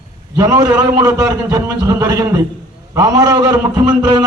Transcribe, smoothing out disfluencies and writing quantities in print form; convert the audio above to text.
జనవరి 23వ తారీఖున జన్మించడం జరిగింది. రామారావు గారు ముఖ్యమంత్రి అయిన.